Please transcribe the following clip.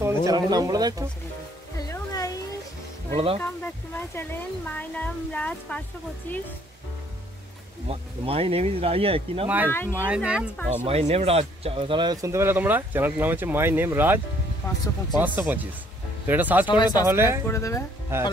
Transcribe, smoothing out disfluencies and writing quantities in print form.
তোমাদের চ্যানেলের নাম বলে দাও একটু। Hello guys, বলে দাও। Welcome back to my channel. My name Raj 525। My name is Raj, কি নাম? My name. My name Raj. তাহলে শুনতে পেলে তোমরা, চ্যানেলটার নাম হচ্ছে my name Raj 525। 525। তো এটা সার্চ করবে তাহলে করে দেবে। হ্যাঁ।